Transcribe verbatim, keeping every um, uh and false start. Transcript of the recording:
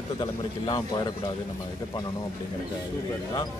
அடுத்த தலைமுறைக்கு இல்லாமல் போயிடக்கூடாது, நம்ம இது பண்ணணும் அப்படிங்கிற இதுதான்.